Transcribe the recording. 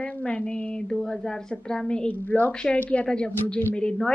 मैंने 2017 में एक व्लॉग शेयर किया था जब मुझे मेरे